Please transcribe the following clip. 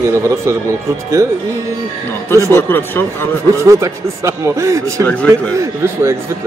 Noworoczne, że będą krótkie i No, to nie był akurat short, ale wyszło takie samo. Wyszło jak zwykle. Wyszło jak zwykle.